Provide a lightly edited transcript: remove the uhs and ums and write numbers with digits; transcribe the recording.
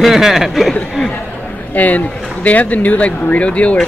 And they have the new like burrito deal where